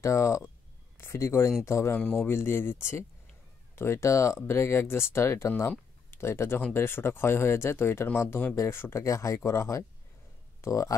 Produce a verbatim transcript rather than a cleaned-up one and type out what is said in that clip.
এটা ফ্রি করে নিতে হবে, আমি মোবিল দিয়ে দিচ্ছি। তো এটা ব্রেক অ্যাডজাস্টার এটার নাম। তো এটা যখন ব্রেক শুটা ক্ষয় হয়ে যায়, তো এটার মাধ্যমে ব্রেক শুটাকে হাই করা হয়। তো।